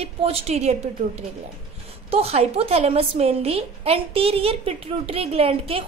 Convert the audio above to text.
Posterior pituitary gland. तो hypothalamus mainly anterior pituitary gland के।